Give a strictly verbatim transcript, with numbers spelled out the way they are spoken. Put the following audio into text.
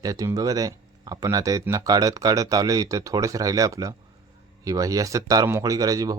त्या तुम्ही बघत आहे, आपण आता इथनं काढत काढत आलो, इथं थोडंच राहिलं आपलं. ही बा, ही असं तार मोकळी करायची भाऊ.